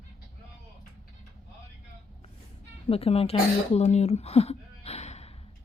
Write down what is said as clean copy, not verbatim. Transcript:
Bakın ben kendime kullanıyorum.